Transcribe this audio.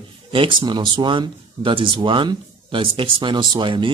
X minus 1, that is 1, that is x minus y,